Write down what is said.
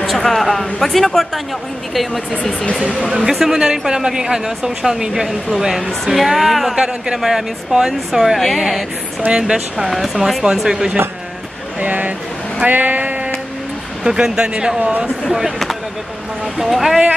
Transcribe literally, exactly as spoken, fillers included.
Tsaka, um, pag sinuportahan niyo ako, hindi kayo magsisising sinuportahan. Gusto mo na rin pala maging ano, social media influencer. Yeah. Yung magkaroon ka na maraming sponsor. Ayan. Yes. So, ayan, besh ha. Sa mga sponsor ko dyan ha. Ayan. Ayan. Gaganda nila, oh. Supportive talaga tong mga to. Ay,